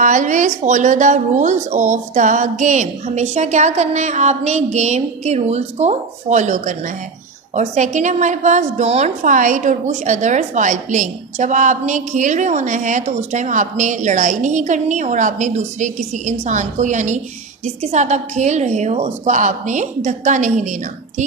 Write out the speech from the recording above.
Always follow the rules of the game. हमेशा क्या करना है आपने? गेम के रूल्स को फॉलो करना है। और सेकंड है हमारे पास don't fight or push others while playing. जब आपने खेल रहे होना है तो उस टाइम आपने लड़ाई नहीं करनी और आपने दूसरे किसी इंसान को, यानी जिसके साथ आप खेल रहे हो, उसको आपने धक्का नहीं देना, ठीक।